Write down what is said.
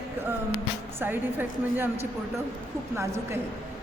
Side effect म्हणजे आमची पोटं खूप नाजूक आहेत.